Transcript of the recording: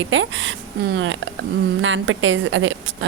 అయితే నానపెట్టే అదే.